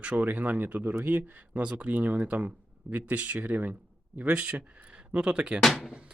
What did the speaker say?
Якщо оригінальні, то дорогі. У нас в Україні вони там від 1000 гривень і вище. Ну, то таке.